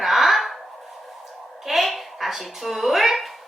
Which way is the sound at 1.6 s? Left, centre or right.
Centre.